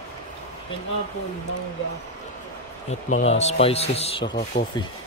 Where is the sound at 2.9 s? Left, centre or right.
Left.